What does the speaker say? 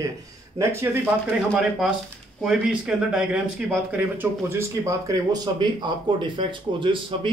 Next यदि बात करें हमारे पास कोई भी इसके अंदर डायग्राम्स की बात करें बच्चों, कोजेस की बात करें, वो सभी आपको डिफेक्ट्स कोजेस सभी।